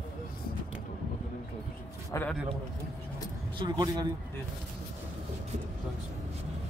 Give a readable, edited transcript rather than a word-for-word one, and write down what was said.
Adi, adi, still recording, Adi? Yeah. Thanks.